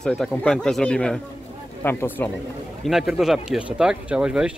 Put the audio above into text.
Sobie taką pętlę zrobimy tamtą stroną. I najpierw do Żabki jeszcze, tak? Chciałaś wejść?